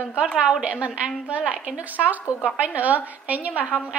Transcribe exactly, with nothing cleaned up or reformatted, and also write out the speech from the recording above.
Có rau để mình ăn với lại cái nước sốt của gỏi nữa. Thế nhưng mà không.